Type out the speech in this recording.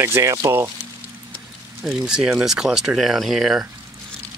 Example, as you can see on this cluster down here.